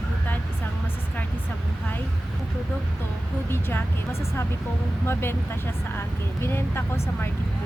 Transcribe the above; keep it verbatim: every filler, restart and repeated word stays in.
Butad, isang masiskarte sa buhay. Ang produkto, hoodie jacket, masasabi kong mabenta siya sa akin. Binenta ko sa marketplace.